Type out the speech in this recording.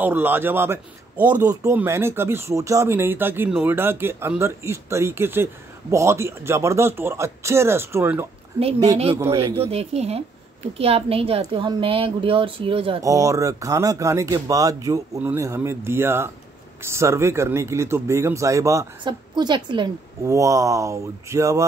और लाजवाब है। और दोस्तों मैंने कभी सोचा भी नहीं था कि नोएडा के अंदर इस तरीके से बहुत ही ज़बरदस्त और अच्छे रेस्टोरेंट नहीं, मैंने तो एक दो देखी हैं, क्योंकि आप नहीं जाते हो, हम मैं गुड़िया और शीरो जाते हैं। और खाना खाने के बाद जो उन्होंने हमें दिया सर्वे करने के लिए, तो बेगम साहिबा सब कुछ एक्सीलेंट, वाह।